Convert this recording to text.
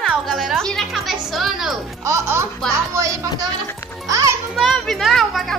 Canal, galera. Tira a cabeçona. Ó, ó, dá um oi aí pra câmera. Ai, não lambe, não, vagabundo.